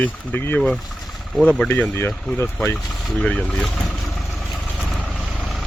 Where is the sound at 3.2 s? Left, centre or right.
Centre.